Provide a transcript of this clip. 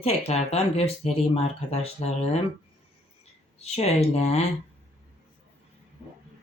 Tekrardan göstereyim arkadaşlarım. Şöyle.